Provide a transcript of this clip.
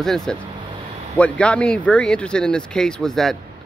Innocent. What got me very interested in this case was that